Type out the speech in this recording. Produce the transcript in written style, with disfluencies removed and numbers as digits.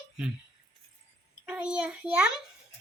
M.